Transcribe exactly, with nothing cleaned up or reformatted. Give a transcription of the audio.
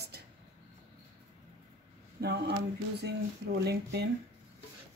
Now I'm using rolling pin.